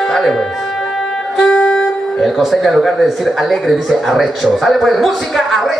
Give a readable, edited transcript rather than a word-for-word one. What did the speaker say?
Sale pues. El costeño en lugar de decir alegre dice arrecho. Sale pues, música arrecha.